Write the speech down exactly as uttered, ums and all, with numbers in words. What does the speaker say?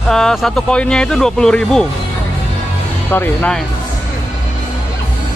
Uh, satu koinnya itu dua puluh ribu. Sorry, nine.